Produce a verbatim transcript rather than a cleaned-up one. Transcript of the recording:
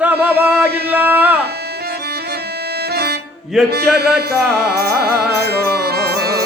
ಸಮವಾಗಿಲ್ಲ, ಎಚ್ಚರ ಕಾಣೋ.